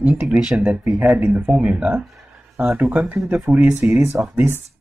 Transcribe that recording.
integration that we had in the formula to compute the Fourier series of this